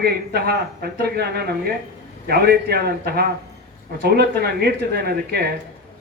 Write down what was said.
ಇಂತಹ ತಂತ್ರಜ್ಞಾನ ನಮಗೆ ಯಾವ ರೀತಿಯಾದಂತಹ ಸವಲತ್ತನ್ನು ನೀಡ್ತಿದೆ ಅನ್ನೋದಕ್ಕೆ.